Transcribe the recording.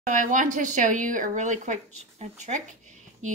So I want to show you a really quick trick.